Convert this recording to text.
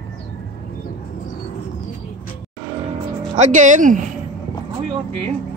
Again. Oh, you again?